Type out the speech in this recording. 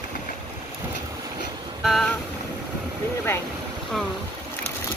Riverbank.